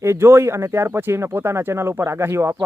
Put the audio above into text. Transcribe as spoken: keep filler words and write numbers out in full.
એ જોઈ અને ત્યાર પછી એમને પોતાના ચેનલ ઉપર આગાહીઓ આપવા.